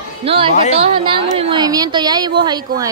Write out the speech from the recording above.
No, es que todos andábamos en movimiento ya y vos ahí con el.